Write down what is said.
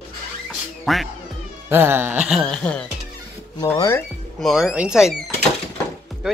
More? More? Inside. Go.